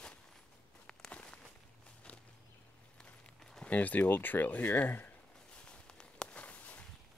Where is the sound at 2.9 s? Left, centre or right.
Centre.